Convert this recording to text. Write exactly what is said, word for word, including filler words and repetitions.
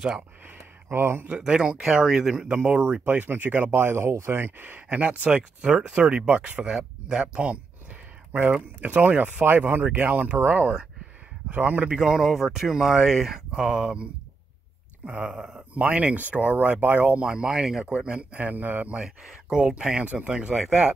Out. Well, they don't carry the, the motor replacements. You gotta buy the whole thing, and that's like thirty bucks for that, that pump. Well, it's only a five hundred gallon per hour. So I'm gonna be going over to my um, uh, mining store where I buy all my mining equipment and uh, my gold pans and things like that.